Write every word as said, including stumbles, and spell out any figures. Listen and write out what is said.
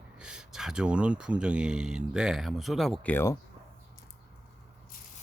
자주 오는 품종인데 한번 쏟아 볼게요.